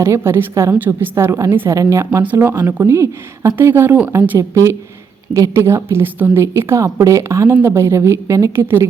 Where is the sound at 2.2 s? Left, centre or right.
Right.